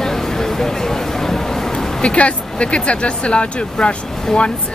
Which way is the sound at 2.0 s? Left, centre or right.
Left.